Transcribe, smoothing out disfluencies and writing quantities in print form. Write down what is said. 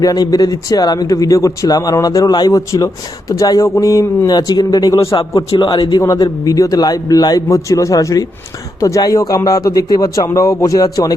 বিরিয়ানি বেড়ে দিচ্ছে, আর আমি একটু ভিডিও করছিলাম, আর ওনাদেরও লাইভ হচ্ছিল। তো যাই হোক, উনি চিকেন বিরিয়ানিগুলো সার্ভ করছিল, আর এদিকে ওনাদের ভিডিওতে লাইভ হচ্ছিল সরাসরি। তো যাই হোক, আমরা তো দেখতেই পাচ্ছ আমরাও বসে যাচ্ছি অনেক।